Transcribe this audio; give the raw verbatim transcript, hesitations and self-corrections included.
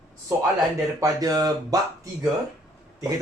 Soalan daripada bab tiga.